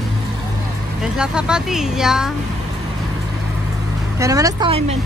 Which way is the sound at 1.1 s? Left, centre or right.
Centre.